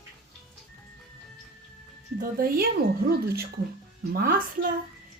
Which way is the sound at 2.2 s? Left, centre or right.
Right.